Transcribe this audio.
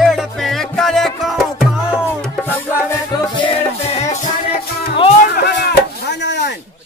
पेड़ पे करे काँव काँव। कौआ बैठो पेड़ पे करे काँव। और महाराज। हाँ नारायण।